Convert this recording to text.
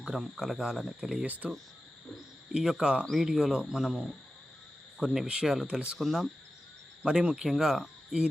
అనుగ్రహం కలగాలని తెలియజేస్తూ ఈ యొక్క వీడియోలో మనము కొన్ని విషయాలు తెలుసుకుందాం. మరి ముఖ్యంగా ఈ